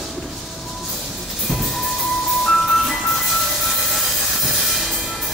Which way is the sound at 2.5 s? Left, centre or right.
Centre.